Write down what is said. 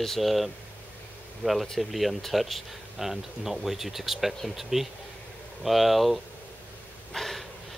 Is relatively untouched and not where you'd expect them to be. Well,